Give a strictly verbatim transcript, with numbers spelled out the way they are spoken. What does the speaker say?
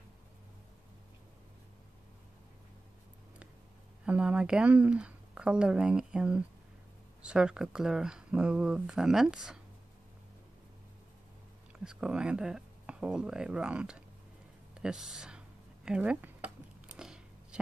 And I'm again coloring in circular movements, just going the whole way around this area.